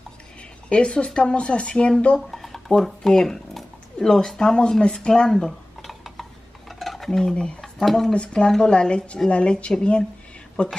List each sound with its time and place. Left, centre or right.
0.7 s speech: left
2.1 s a sound: centre
2.7 s speech: centre
5.8 s cutlery: centre
6.8 s stir: centre
7.1 s speech: centre
7.6 s a sound: centre
8.1 s speech: left
10.6 s a woman's voice: left